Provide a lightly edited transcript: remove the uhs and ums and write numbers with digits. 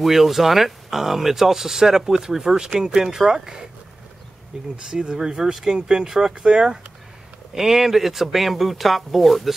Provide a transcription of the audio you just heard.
Wheels on it. It's also set up with reverse kingpin truck. You can see the reverse kingpin truck there. And it's a bamboo top board.